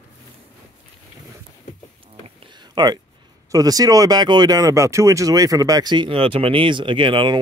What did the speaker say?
All right. So the seat all the way back, all the way down, about 2 inches away from the back seat to my knees. Again, I don't know.